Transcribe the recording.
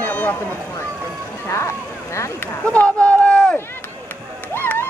That were up in the front. And Cat, Maddie Cat. Come on, Maddie!